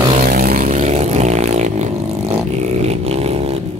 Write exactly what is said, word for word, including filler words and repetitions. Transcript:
(no speech)